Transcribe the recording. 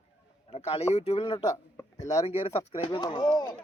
കളി യൂട്യൂബിലുണ്ട് കേട്ടോ, എല്ലാവരും കയറി സബ്സ്ക്രൈബ് ചെയ്തോളാം.